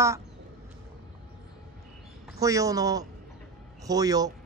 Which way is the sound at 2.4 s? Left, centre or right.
Centre.